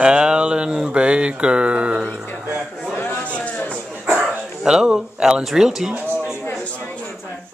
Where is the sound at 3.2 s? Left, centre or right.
Left.